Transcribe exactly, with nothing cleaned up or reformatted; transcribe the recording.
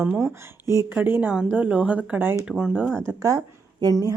ಈ ಕಡೆ ನಾ ಒಂದು ಲೋಹದ ಕಡಾಯಿ ಇಟ್ಕೊಂಡು ಅದಕ್ಕೆ ಎಣ್ಣೆ.